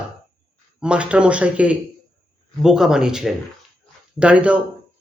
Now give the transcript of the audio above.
মাস্টারমশাইকে বোকা বানিয়েছিলেন। দাঁড়িয়ে দাও।